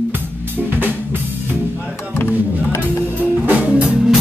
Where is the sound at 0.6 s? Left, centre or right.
Right.